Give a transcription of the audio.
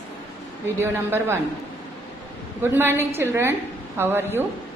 Video number 1. Good morning children, how are you?